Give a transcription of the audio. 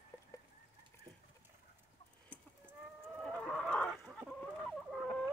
(no speech)